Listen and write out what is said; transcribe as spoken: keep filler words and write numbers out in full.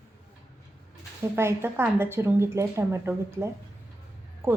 हे पहा, इथं कांदा चिरून घेतला आहे, टमॅटो घेतला आहे.